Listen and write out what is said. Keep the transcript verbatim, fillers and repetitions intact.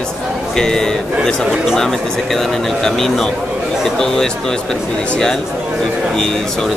Que desafortunadamente se quedan en el camino y que todo esto es perjudicial y, y sobre